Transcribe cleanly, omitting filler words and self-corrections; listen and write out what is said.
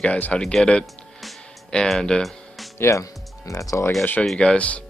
Guys how to get it, and yeah, and that's all I gotta show you guys.